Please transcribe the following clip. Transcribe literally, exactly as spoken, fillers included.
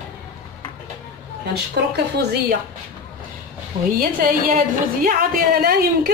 كنشكرك فوزيه، وهي حتى هي هاد فوزيه عاطيها لا يمكن.